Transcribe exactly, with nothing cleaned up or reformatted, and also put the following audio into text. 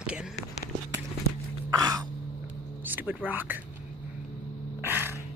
Again. Oh, stupid rock.